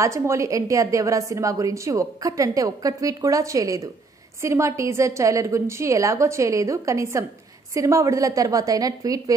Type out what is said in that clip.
Rajamouli NTR Devara cinema గురించి ఒక్కటంటే ఒక్క ట్వీట్ కూడా చేయలేదు. Cinema teaser trailer గురించి ఎలాగో చేయలేదు, కనీసం సినిమా విడుదల తర్వాత అయినా ట్వీట్.